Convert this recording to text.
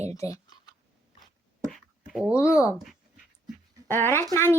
Oğlum. Öğretmen.